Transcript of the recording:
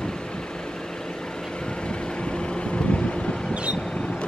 (no speech)